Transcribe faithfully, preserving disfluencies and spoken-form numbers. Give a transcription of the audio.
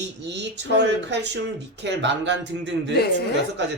E, 철, 음. 칼슘, 니켈, 망간 등등등 네. 스물여섯 가지.